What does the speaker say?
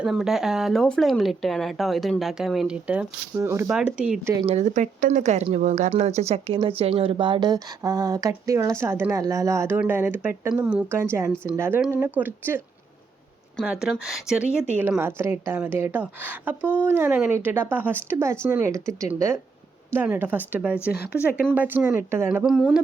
നമ്മുടെ ലോ ഫ്ലെയിമിലിട്ട് വേണം കേട്ടോ ഇത് ഉണ്ടാക്കാൻ വേണ്ടിയിട്ട്. ഒരുപാട് തീ ഇട്ട് കഴിഞ്ഞാൽ ഇത് പെട്ടെന്ന് കരിഞ്ഞു പോകും. കാരണം എന്ന് വെച്ചാൽ ചക്കയെന്ന് വെച്ച് കഴിഞ്ഞാൽ ഒരുപാട് കട്ടിയുള്ള സാധനം അല്ലല്ലോ. അതുകൊണ്ട് തന്നെ ഇത് പെട്ടെന്ന് മൂക്കാൻ ചാൻസ് ഉണ്ട്. അതുകൊണ്ട് തന്നെ കുറച്ച് മാത്രം ചെറിയ തീയിൽ മാത്രം ഇട്ടാൽ മതി കേട്ടോ. അപ്പോൾ ഞാനങ്ങനെ ഇട്ടിട്ട് അപ്പോൾ ഫസ്റ്റ് ബാച്ച് ഞാൻ എടുത്തിട്ടുണ്ട്. ഇതാണ് കേട്ടോ ഫസ്റ്റ് ബാച്ച്. അപ്പോൾ സെക്കൻഡ് ബാച്ച് ഞാൻ ഇട്ടതാണ്. അപ്പോൾ 3